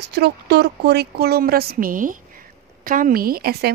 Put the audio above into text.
Struktur kurikulum resmi, kami